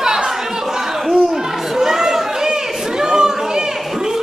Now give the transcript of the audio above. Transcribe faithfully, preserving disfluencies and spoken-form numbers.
Шлюхи! Шлюхи!